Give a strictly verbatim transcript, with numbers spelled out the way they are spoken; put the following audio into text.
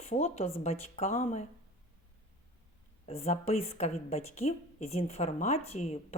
Фото з батьками. Записка від батьків з інформацією.